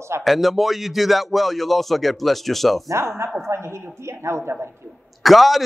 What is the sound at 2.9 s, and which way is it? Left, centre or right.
Speech, right.